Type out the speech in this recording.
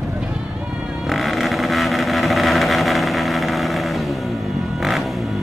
(no speech)